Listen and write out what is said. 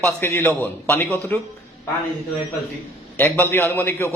5 KG লবণ। পানি কতটুক? পানি দিতে হবে এক বালতি। এক বালতি আনুমানিক।